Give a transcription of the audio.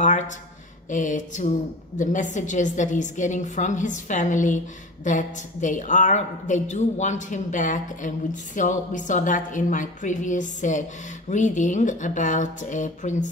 Heart to the messages that he's getting from his family, that they do want him back. And we saw that in my previous reading about Prince.